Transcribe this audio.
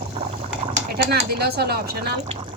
এটা না দিলেও চলে, অপশনাল।